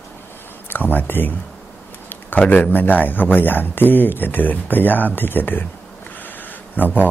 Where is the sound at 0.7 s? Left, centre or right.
Left.